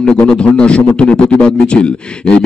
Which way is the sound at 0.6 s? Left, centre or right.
Left.